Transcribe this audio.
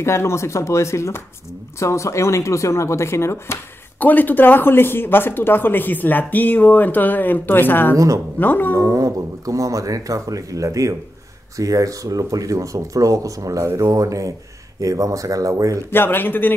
Lo homosexual, puedo decirlo. Es una inclusión, una cuota de género. ¿Cuál es tu trabajo? ¿Va a ser tu trabajo legislativo en toda esa...? Ninguno. No, no. No, ¿cómo vamos a tener trabajo legislativo? Si los políticos son flojos, somos ladrones, vamos a sacar la vuelta. Ya, pero alguien te tiene